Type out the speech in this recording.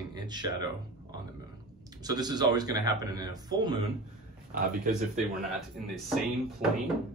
Its shadow on the moon. So this is always going to happen in a full moon, because if they were not in the same plane,